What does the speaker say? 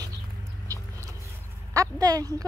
Up there. Go.